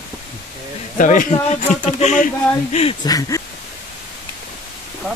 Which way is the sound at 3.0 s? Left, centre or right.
Centre.